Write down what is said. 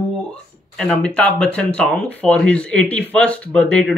An Amitabh Bachchan song for his 81st birthday today.